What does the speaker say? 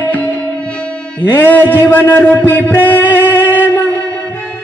हे जीवन रूपी प्रेम।